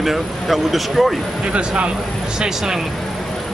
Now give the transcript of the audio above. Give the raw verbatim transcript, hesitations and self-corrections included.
There that will destroy you. Because um, say something.